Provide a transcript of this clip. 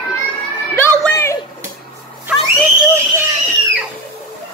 No way! Happy New Year!